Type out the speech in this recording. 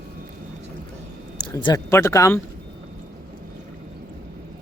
झटपट काम.